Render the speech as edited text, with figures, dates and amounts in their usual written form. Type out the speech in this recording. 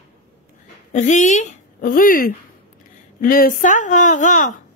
Riz, rue. Le Sahara.